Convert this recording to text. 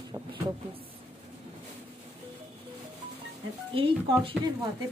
সব শোপিস। আর এই কর্কশিটের হতে।